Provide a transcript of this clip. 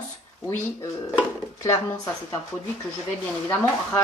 Oui, clairement, ça c'est un produit que je vais bien évidemment